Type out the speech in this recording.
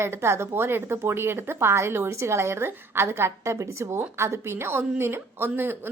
എടുത്ത് അതുപോലെ എടുത്ത് പൊടിയെടുത്ത് പാലിൽ ഒഴിച്ച് കളയരുത്. അത് കട്ട പിടിച്ചു പോവും. അത് പിന്നെ ഒന്നിനും ഒന്ന്.